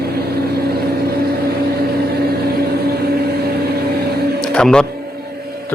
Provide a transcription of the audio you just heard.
ทำรถ